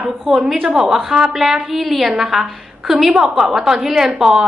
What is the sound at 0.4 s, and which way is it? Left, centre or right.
A woman's voice, centre.